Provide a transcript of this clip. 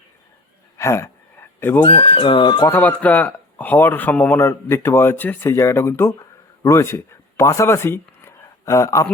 হ্যাঁ, এবং কথাবার্তা হওয়ার সম্ভাবনা দেখতে পাওয়া যাচ্ছে, সেই জায়গাটা কিন্তু রয়েছে। পাশাপাশি।